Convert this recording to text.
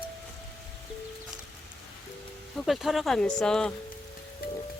흙을 털어가면서.